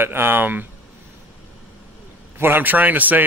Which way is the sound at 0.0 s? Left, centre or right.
Right.